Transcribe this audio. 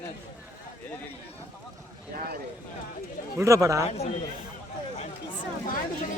உள்றப்பாடா.